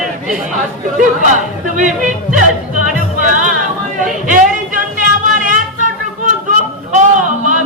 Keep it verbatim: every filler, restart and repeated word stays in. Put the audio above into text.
দীপা, তুমি বিশ্বাস করো মা, এর জন্য আমার এতটুকু দুঃখ।